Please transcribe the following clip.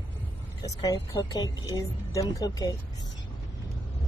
Because Crave Cupcake is them cupcakes.